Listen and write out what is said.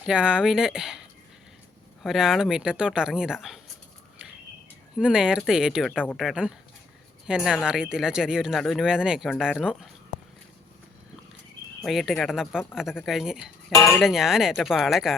രാവിലെ ഒരാൾ മുറ്റത്തോട്ടിറങ്ങിയതാണ്. ഇന്ന് നേരത്തെ ഏറ്റു കേട്ടോ കുട്ടേട്ടൻ. എന്നാന്നറിയത്തില്ല, ചെറിയൊരു നടുവിന് വേദനയൊക്കെ ഉണ്ടായിരുന്നു. വൈകിട്ട് കിടന്നപ്പം അതൊക്കെ കഴിഞ്ഞ് രാവിലെ ഞാൻ ഏറ്റപ്പോൾ ആളെ.